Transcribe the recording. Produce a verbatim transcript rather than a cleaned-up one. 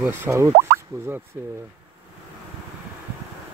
Vă salut, scuzați.